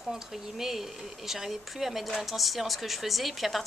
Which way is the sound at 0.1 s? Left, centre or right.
Centre.